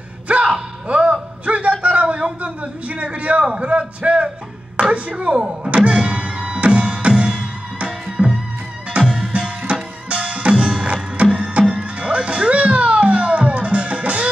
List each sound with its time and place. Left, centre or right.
0.3 s music: right
0.8 s a sound: right
4.9 s speech: right
5.3 s speech: centre
5.7 s music: right